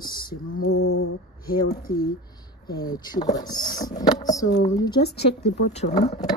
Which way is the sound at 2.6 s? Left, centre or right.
Centre.